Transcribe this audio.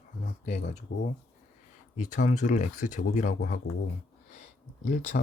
확대해가지고 2차 함수를 x제곱이라고 하고 1차